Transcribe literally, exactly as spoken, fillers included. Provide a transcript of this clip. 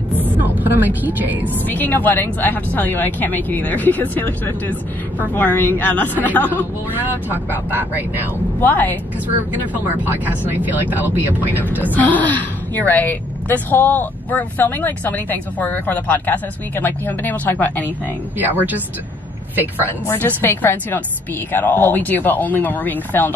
No, I'll put on my P Js. Speaking of weddings, I have to tell you I can't make it either because Taylor Swift is performing at S N L. Well, we're not gonna talk about that right now. Why? Because we're gonna film our podcast and I feel like that'll be a point of discussion. You're right. This whole, we're filming like so many things before we record the podcast this week, and like we haven't been able to talk about anything. Yeah, we're just fake friends. We're just fake friends who don't speak at all. Well, we do, but only when we're being filmed.